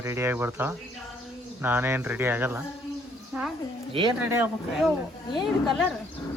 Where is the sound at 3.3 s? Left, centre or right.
Centre.